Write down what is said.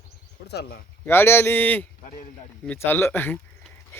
कुठं चालला? गाडी आली. गाडी आली, गाडी. मी चाललो.